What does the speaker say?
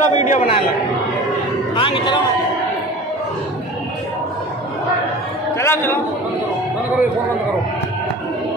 Video बना लो। आएंगे, चलो चलो चलो, बंद करो, फोन बंद करो।